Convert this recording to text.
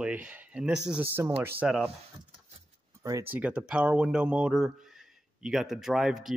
And this is a similar setup, right? So you got the power window motor, you got the drive gear.